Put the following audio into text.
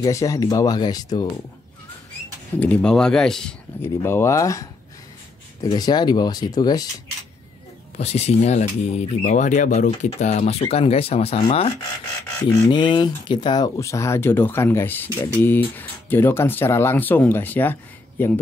Guys ya, di bawah guys tuh. Lagi di bawah guys, lagi di bawah. Tuh guys ya, di bawah situ guys. Posisinya lagi di bawah dia, baru kita masukkan guys sama-sama. Ini kita usaha jodohkan guys. Jadi jodohkan secara langsung guys ya. Yang